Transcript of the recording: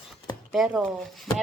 Pero,